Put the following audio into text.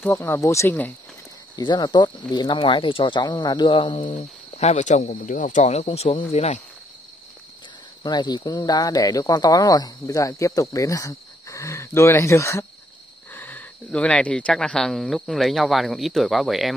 Thuốc vô sinh này thì rất là tốt, vì năm ngoái thầy trò cháu là đưa hai vợ chồng của một đứa học trò nữa cũng xuống dưới này. Lúc này thì cũng đã để đứa con to lắm rồi, bây giờ lại tiếp tục đến đôi này nữa. Đôi này thì chắc là hàng lúc lấy nhau vào thì còn ít tuổi quá, bởi em.